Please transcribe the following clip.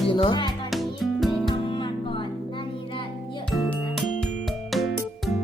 เนาะ ใช่ตอนนี้ได้ทำมาก่อนหน้านี้ละเยอะอยู่นะ